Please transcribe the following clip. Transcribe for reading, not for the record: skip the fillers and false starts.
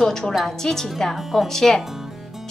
做出了积极的贡献。